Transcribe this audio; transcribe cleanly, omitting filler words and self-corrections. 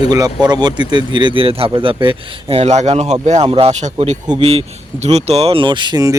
এগুলো পরবর্তীতে ধীরে ধীরে ধাপে ধাপে লাগানো হবে। আমরা আশা করি খুবই দ্রুত নরসিংদী।